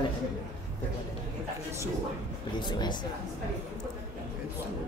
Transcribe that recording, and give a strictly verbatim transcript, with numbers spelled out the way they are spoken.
Pergi sungai.